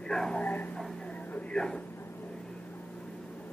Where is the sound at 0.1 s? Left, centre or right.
Centre.